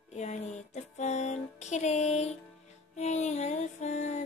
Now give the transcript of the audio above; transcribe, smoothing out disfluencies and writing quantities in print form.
You're the fun kitty. You're the fun.